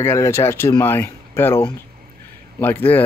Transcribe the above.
I got it attached to my pedal like this.